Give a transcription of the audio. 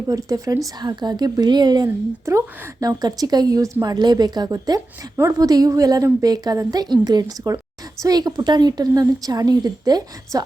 ಬರುತ್ತೆ ಫ್ರೆಂಡ್ಸ್. ಹಾಗಾಗಿ ಬಿಳಿ ಎಳ್ಳೆ ಅಂತೂ ನಾವು ಕರ್ಚಿಕಾಯಿ ಯೂಸ್ ಮಾಡಲೇಬೇಕಾಗುತ್ತೆ. ನೋಡ್ಬೋದು, ಇವು ಎಲ್ಲ ನಮ್ಗೆ ಬೇಕಾದಂಥ ಇಂಗ್ರೀಡಿಯೆಂಟ್ಸ್ಗಳು. ಸೊ ಈಗ ಪುಟಾಣಿ ಹಿಟ್ಟನ್ನು ನಾನು ಚಾಣಿ ಹಿಡಿದ್ದೆ. ಸೊ.